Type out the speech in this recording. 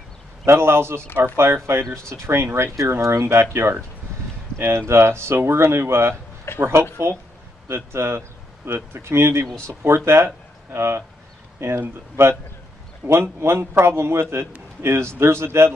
That allows us, our firefighters, to train right here in our own backyard. And so we're hopeful that the community will support that. But one problem with it is there's a deadline.